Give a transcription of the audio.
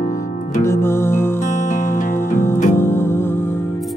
Nemám.